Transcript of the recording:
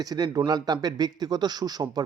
President Donald ট্রাম্পের ব্যক্তিগত সুসম্পর্ক।